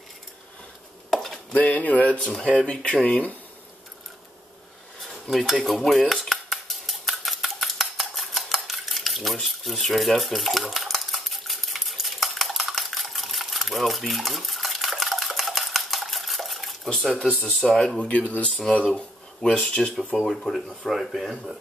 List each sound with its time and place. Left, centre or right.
1.1 s a sound: centre
1.5 s speech: left
2.1 s speech: left
5.0 s stir: centre
5.7 s cutlery: centre
7.7 s stir: centre
17.4 s speech: left
17.6 s speech: centre
17.9 s speech: left
18.9 s speech: left
20.2 s speech: centre